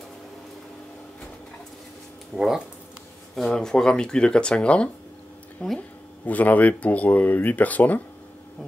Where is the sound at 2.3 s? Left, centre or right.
Centre.